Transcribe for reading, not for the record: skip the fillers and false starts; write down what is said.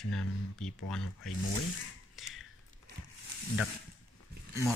ឆ្នាំ2021ដឹកមក។